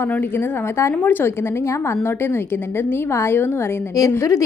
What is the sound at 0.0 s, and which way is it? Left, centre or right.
A woman's voice, left.